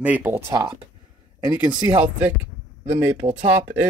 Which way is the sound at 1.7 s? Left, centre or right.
Right.